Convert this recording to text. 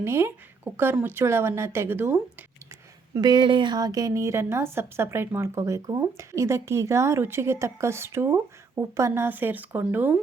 Cooker ಮುಚ್ಚಳವನ್ನು ತೆಗೆದು ಬೇಳೆ ಹಾಗೆ ನೀರನ್ನು ಸಪ್ರೇಟ್ ಮಾಡ್ಕೋಬೇಕು. ಇದಕ್ಕೀಗ ರುಚಿಗೆ ತಕ್ಕಷ್ಟು ಉಪ್ಪನ್ನು ಸೇರಿಸ್ಕೊಂಡು.